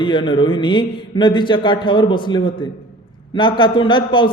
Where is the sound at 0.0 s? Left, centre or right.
Centre.